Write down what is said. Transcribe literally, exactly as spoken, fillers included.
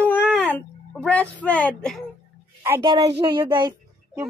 Want breastfed. I gotta show you guys. You.